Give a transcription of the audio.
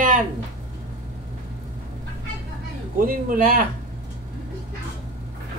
Yan. Kunin mo na.